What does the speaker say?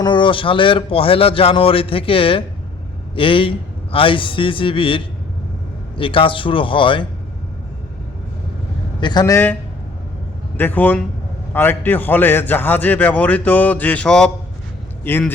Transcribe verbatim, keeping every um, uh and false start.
পনেরো সালের পহেলা জানুয়ারি থেকে এই আইসিসিবির এই কাজ শুরু হয়। এখানে দেখুন, আরেকটি হলে জাহাজে ব্যবহৃত যেসব ইঞ্জিন।